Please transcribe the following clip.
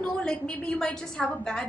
Know, like maybe you might just have a bad